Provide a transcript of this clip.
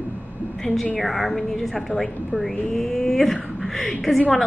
Pinching your arm and you just have to like breathe because you want to.